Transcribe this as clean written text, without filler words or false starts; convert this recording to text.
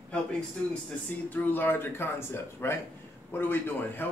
Helping students to see through larger concepts, right? What are we doing?